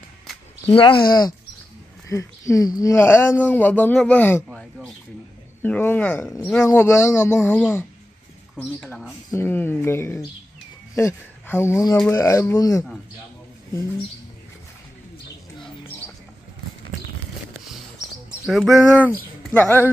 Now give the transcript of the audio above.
Nga, nga, nga, wa bang ba. Nga, nga, wa ba nga ma ma. Kumi kalanga. Hang nga ba ai bang. Bengang, na.